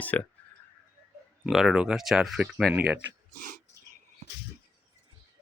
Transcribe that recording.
ঘরে ঢোকার 4 fit main gate.